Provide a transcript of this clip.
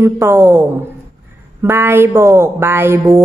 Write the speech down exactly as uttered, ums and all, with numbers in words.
โป่ง ใบโบกใบบัว